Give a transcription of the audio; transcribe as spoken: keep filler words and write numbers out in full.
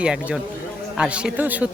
একজন। আর সে তো সত্যি।